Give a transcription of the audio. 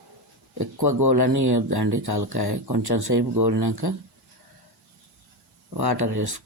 ఎక్కువ గోలని వేయొద్దండి తలకాయ, కొంచెం సేపు గోలినాక వాటర్ వేసుకో.